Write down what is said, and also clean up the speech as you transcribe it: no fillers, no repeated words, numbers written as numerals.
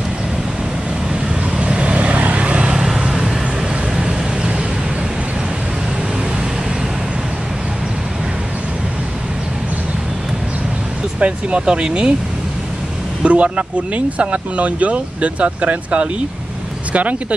Suspensi motor ini berwarna kuning, sangat menonjol dan sangat keren sekali. Sekarang kita